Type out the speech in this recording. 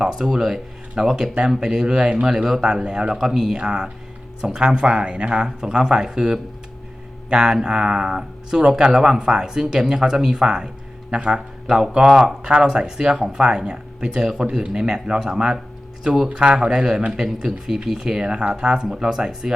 ต่อสู้เลย เราก็เก็บแต้มไปเรื่อยๆ เมื่อเลเวลตันแล้ว แล้วก็มี สงครามฝ่ายนะคะ สงครามฝ่ายคือ การ สู้รบกันระหว่างฝ่าย ซึ่งเกมเนี่ยเขาจะมีฝ่ายนะคะ เราก็ถ้าเราใส่เสื้อของฝ่ายเนี่ยไปเจอคนอื่นใน map เราสามารถสู้ฆ่าเขาได้เลย มันเป็นกึ่งฟรี PK นะคะ ถ้าสมมติเราใส่เสื้อ